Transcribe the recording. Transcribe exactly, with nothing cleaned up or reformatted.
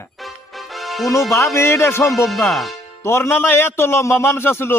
কোনোভাবে এটা সম্ভব না। তোর নানা এত লম্বা মানুষ আছিল।